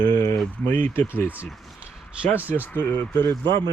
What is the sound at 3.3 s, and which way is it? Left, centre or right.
Speech, left.